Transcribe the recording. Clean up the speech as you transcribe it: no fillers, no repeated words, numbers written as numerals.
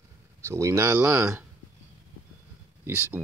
So we not lying.